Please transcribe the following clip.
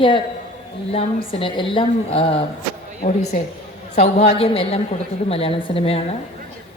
എല്ലാം, സൗഭാഗ്യം എല്ലാം കൊടുത്തത് മലയാളം സിനിമയാണ്.